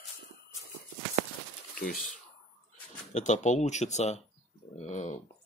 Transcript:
То есть это получится.